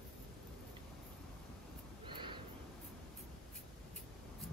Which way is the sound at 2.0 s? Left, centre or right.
Centre.